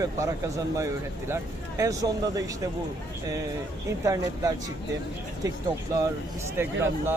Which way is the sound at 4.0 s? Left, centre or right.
Centre.